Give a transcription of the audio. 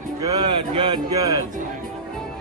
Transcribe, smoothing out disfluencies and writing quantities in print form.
Good, good, good.